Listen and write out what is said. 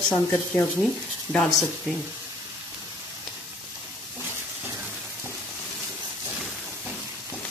पसंद करते हैं उतनी डाल सकते हैं।